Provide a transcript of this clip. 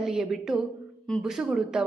ಅಲ್ಲಿಯೇ ಬಿಟ್ಟು ಬುಸುಗುಡುತ್ತಾ.